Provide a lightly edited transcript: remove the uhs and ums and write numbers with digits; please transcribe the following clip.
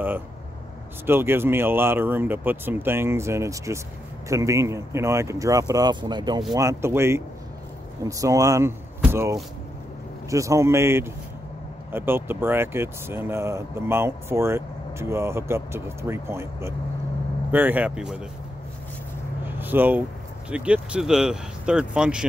Still gives me a lot of room to put some things, and it's just convenient. You know, I can drop it off when I don't want the weight and so on. So just homemade. I built the brackets and the mount for it to hook up to the 3-point, but very happy with it. So to get to the third function